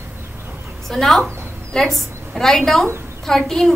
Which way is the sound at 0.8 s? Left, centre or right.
Centre.